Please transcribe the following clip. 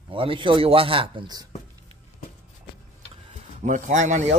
Let me show you what happens. I'm going to climb on the other